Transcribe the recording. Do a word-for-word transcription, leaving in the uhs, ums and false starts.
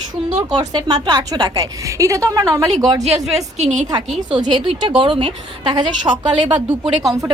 সুন্দর কর্সেট মাত্র আটশো টাকায়। এটা তো আমরা normally gorgeous dress কিনেই থাকি, সো যেহেতু এটা গরমে দেখা যায় সকালে বা দুপুরে কমফোর্টেবল।